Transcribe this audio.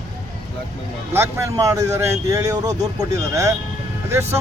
Black ಮೇಲ್ ಮಾಡಿದ್ದಾರೆ ಅಂತ ಹೇಳಿ ಅವರು ದೂರು ಕೊಟ್ಟಿದ್ದಾರೆ. ಅದೆಷ್ಟು.